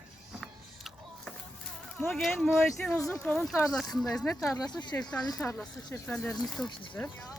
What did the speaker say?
Bugün Muhittin Uzunkol'un tarlasındayız. Ne tarlası? Şeftali tarlası. Şeftalilerimiz çok güzel.